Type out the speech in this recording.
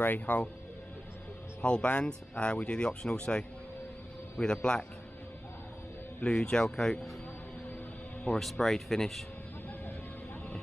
Grey hull band. We do the option also with a black, blue gel coat or a sprayed finish.